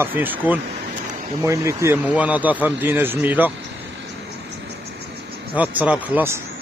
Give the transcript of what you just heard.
عارفين شكون. المهم اللي كيهم هو نظافة مدينة جميلة. ها التراب خلاص.